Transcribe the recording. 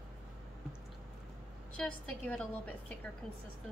Just to give it a little bit thicker consistency.